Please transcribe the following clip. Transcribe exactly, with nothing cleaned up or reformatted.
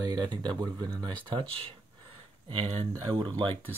I think that would have been a nice touch. And I would have liked to